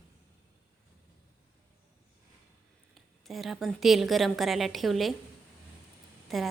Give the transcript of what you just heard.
तर आपण तेल गरम करायला ठेवले. तर.